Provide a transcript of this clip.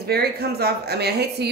Very comes off, I mean, I hate to